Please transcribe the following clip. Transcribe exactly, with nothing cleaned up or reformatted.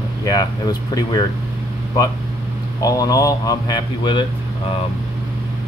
Yeah, it was pretty weird. But all in all, I'm happy with it. Um,